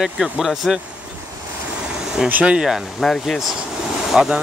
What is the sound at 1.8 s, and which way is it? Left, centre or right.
Vehicle, centre.